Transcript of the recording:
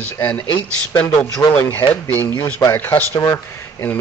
An 8-spindle drilling head being used by a customer in an